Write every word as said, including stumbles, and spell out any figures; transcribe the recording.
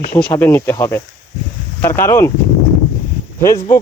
হিসাবে নিতে হবে। তার কারণ ফেসবুক।